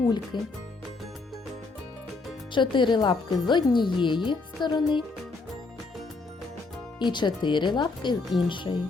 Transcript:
Кульки. Чотири лапки з однієї сторони і чотири лапки з іншої.